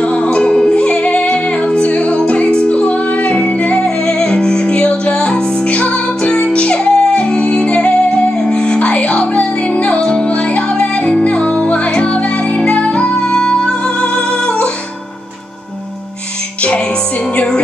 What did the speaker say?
Don't have to explain it. You'll just complicate it. I already know, I already know, I already know. Que senorita.